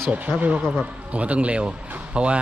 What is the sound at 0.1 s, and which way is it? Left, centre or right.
Speech, right.